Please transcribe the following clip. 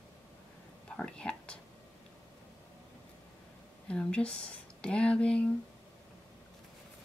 Party hat. And I'm just dabbing.